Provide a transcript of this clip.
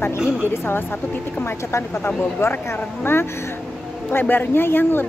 Ini menjadi salah satu titik kemacetan di Kota Bogor karena lebarnya yang